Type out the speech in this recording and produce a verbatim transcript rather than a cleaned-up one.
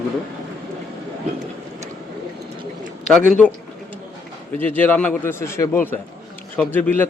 তা কিন্তু ওই যে যে রান্না করতেছে সে বলছে সবজি বিলে।